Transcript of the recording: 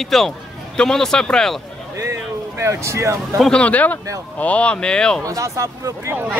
Então manda um salve pra ela. Eu, Mel, te amo, tá? Como que é o nome dela? Mel. Ó, Mel. Mandar um salve pro meu primo.